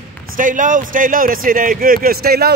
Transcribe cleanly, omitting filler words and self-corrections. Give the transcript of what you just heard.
Stay low, stay low. That's it. There, good, good. Stay low.